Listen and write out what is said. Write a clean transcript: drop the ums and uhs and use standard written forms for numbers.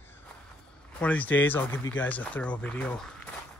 One of these days I'll give you guys a thorough video.